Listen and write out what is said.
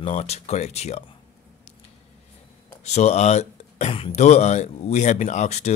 Not correct here. So though we have been asked